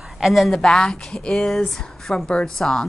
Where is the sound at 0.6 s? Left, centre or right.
Centre.